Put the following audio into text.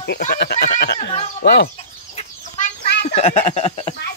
មក។